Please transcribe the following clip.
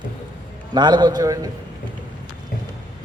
నాలుగో చూడండి.